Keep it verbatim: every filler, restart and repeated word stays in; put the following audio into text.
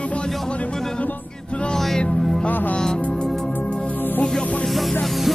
On your honeymoon in the monkey tonight. Haha. Move your body from that.